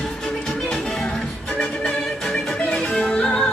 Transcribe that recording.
Give me, give me, give me, give me, give me, give me your love.